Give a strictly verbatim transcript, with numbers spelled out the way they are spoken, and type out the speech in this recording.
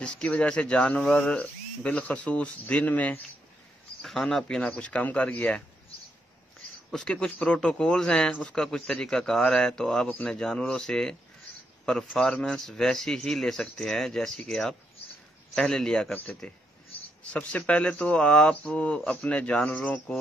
जिसकी वजह से जानवर बिलखसूस दिन में खाना पीना कुछ कम कर गया है। उसके कुछ प्रोटोकॉल्स हैं, उसका कुछ तरीक़ाकार है, तो आप अपने जानवरों से परफॉर्मेंस वैसी ही ले सकते हैं जैसी कि आप पहले लिया करते थे। सबसे पहले तो आप अपने जानवरों को।